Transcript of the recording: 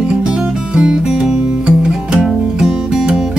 (no speech)